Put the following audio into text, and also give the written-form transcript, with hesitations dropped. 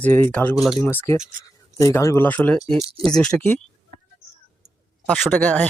যে এই ঘাসগুলা দিব আজকে, তো এই ঘাসগুলো আসলে এই জিনিসটা কি 500 টাকা।